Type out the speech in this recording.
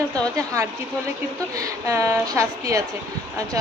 খেলতে হবে, যে হার জিত হলে কিন্তু শাস্তি আছে।